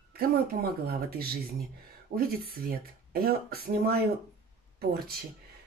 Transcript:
Кому я помогла в этой жизни увидеть свет? Я снимаю порчи.